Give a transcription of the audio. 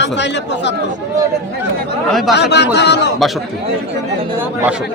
আমি 62 বলছি। 62, 62।